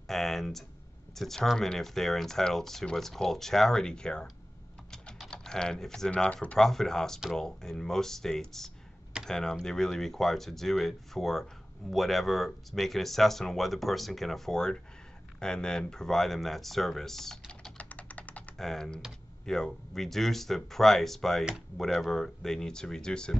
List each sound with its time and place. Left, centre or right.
0.0 s speech: centre
17.5 s typing: centre
18.6 s speech: centre